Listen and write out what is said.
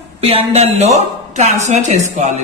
ప్యాండల్లో transfer చేసుకోవాలి.